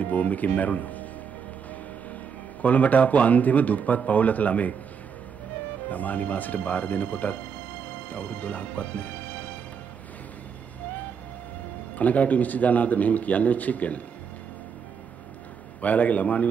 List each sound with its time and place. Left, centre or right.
0.0 s speech: left
2.6 s speech: left
5.9 s speech: left
11.9 s speech: left
15.8 s speech: left